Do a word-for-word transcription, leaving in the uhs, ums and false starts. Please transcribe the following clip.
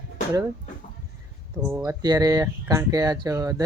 બરાબર. તો અત્યારે કારણ કે આજ.